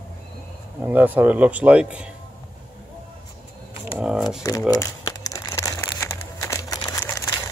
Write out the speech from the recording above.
And that's how it looks like. It's in the